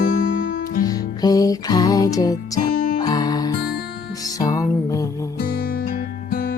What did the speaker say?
คล้ายๆจะจับปากสองมือ